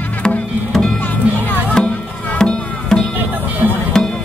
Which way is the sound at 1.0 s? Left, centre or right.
Left.